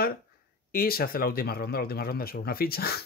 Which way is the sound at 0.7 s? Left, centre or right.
Left.